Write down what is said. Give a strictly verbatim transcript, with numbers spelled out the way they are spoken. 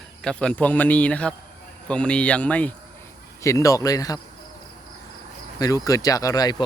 กับส่วนพวงมณีนะครับ พวงมณียังไม่ เห็นดอกเลยนะครับ ไม่รู้เกิดจากอะไรพวง